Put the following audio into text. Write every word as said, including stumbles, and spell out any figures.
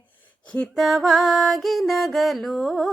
ಹಿತವಾಗಿ ನಗಲು.